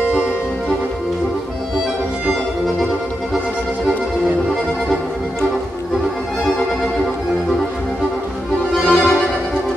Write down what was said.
(no speech)